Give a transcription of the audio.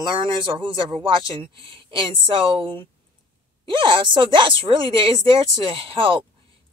Learners or who's ever watching. And so, yeah, so that's really there. It's there to help.